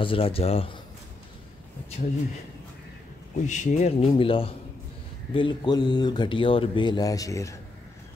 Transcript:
राजा। अच्छा जी, कोई शेर नहीं मिला, बिल्कुल घटिया और बेल है शेर।